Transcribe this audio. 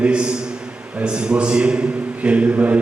This symposium held by